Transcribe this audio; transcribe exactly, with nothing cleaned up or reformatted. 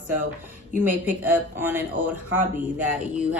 So you may pick up on an old hobby that you